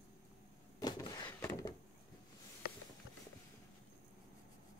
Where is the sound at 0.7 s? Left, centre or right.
Centre.